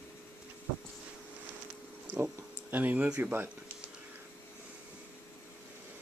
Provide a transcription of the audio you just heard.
Oh, Emmy, move your butt.